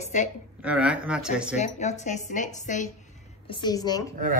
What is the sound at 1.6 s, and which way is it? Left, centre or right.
Speech, left.